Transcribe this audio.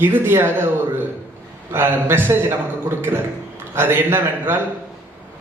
இறுதியாக ஒரு மெசேஜ் நமக்கு கொடுக்கிறார். அது என்னவென்றால்,